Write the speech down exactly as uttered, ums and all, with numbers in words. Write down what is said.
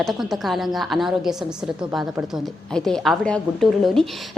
గత కొంతకాలంగా అనారోగ్య సమస్యలతో బాధపడుతోంది. అయితే ఆవిడ గుంటూరులోని